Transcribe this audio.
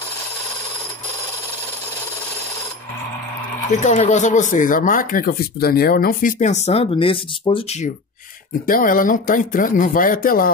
Vou explicar um negócio a vocês. A máquina que eu fiz pro Daniel, não fiz pensando nesse dispositivo. Então ela não tá entrando, não vai até lá.